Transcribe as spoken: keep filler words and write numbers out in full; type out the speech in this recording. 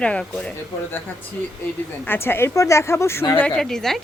টাকা করে। এরপরে দেখাচ্ছি এই ডিজাইন। আচ্ছা, এরপর দেখাবো সুন্দর একটা ডিজাইন।